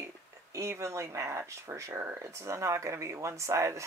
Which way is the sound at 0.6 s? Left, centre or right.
Right.